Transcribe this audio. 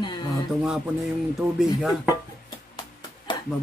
Oh, tumapon na yung tubig, ha.